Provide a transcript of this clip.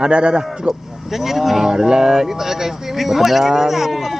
Dah, dah, dah. Cukup. Janji ada bunyi. Relax. Ni tak payah casting ni. Bertenang.